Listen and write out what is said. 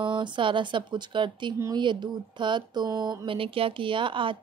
सारा सब कुछ करती हूँ। ये दूध था तो मैंने क्या किया, आज।